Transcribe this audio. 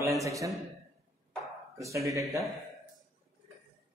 Line section, crystal detector.